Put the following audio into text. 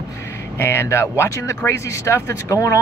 And watching the crazy stuff that's going on.